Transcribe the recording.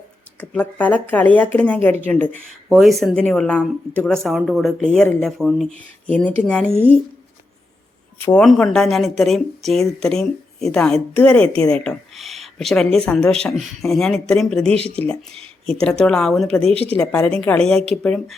പല കളിയാക്കലും ഞാൻ കേട്ടിട്ടുണ്ട്. വോയിസ് എന്തിനു കൊള്ളാം, ഇത് കൂടെ സൗണ്ട് കൂടെ ക്ലിയർ ഇല്ല ഫോണിന്. എന്നിട്ട് ഞാൻ ഈ ഫോൺ കൊണ്ടാണ് ഞാൻ ഇത്രയും ചെയ്ത് ഇത്രയും ഇതുവരെ എത്തിയത് കേട്ടോ. പക്ഷെ വലിയ സന്തോഷം. ഞാൻ ഇത്രയും പ്രതീക്ഷിച്ചില്ല, ഇത്രത്തോളം ആവുമെന്ന് പ്രതീക്ഷിച്ചില്ല. പലരും കളിയാക്കിയപ്പോഴും.